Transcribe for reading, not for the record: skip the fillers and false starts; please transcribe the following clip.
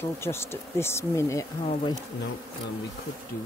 Just at this minute, are we? No, we could do.